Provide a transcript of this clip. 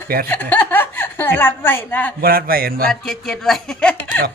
8 รัดไว้นะ บ่รัดไว้เห็นบ่ รัด77ไว้